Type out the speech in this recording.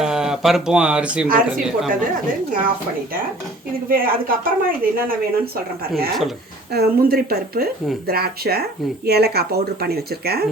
பருப்பும் அரிசியும் அரிசி போட்டது அது நான் ஆஃப் பண்ணிட்டேன். இதுக்கு அதுக்கப்புறமா இது என்னென்ன வேணும்னு சொல்கிறேன் பாருங்க. சொல்லுங்க. முந்திரி பருப்பு, திராட்சை, ஏலக்காய் பவுடர் பண்ணி வச்சுருக்கேன்.